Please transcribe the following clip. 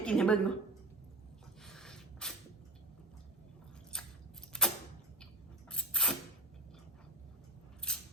กินให้เบิ่งดู